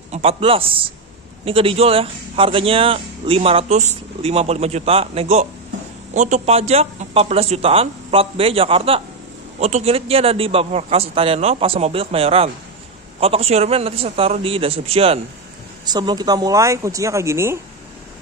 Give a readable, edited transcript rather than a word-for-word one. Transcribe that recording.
14. Ini ke dijual ya, harganya 555 juta nego. Untuk pajak 14 jutaan, plat B Jakarta. Untuk unitnya ada di Bapperkas Italiano, Pasar Mobil Kemayoran. Kotak showroomnya nanti saya taruh di description. Sebelum kita mulai, kuncinya kayak gini.